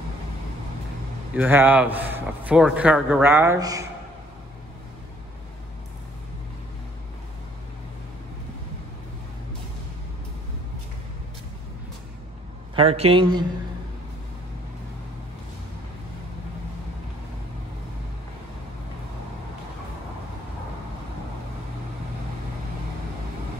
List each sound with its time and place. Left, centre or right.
1.3 s a man's voice: centre
12.7 s speech: centre